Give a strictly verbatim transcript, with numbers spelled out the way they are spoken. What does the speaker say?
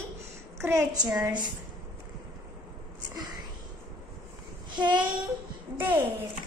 creatures. Hey there.